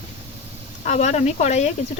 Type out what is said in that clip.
আবার আমি কড়াইয়ে কিছুটা